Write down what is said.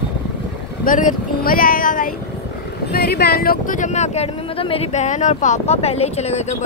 Burger king मजा आएगा भाई। मेरी बहन लोग तो जब मैं अकेडमी में था, मेरी बहन और पापा पहले ही चले गए थे।